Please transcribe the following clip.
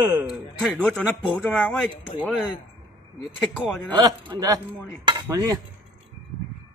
Thaij duab tso na puv tso mas ua thuam, thaij koj.